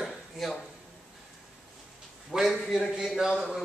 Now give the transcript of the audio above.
Way to communicate now that